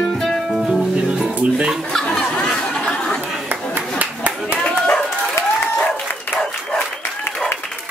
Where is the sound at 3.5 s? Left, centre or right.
Right.